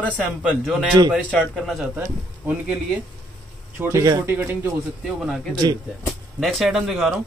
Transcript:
Sample जो नया व्यापारी स्टार्ट करना चाहता है उनके लिए छोटी छोटी कटिंग जो हो सकती है वो बना के दे देते हैं। नेक्स्ट आइटम दिखा रहा हूँ।